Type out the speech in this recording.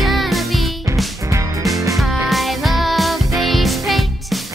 Gonna be. I love face paint.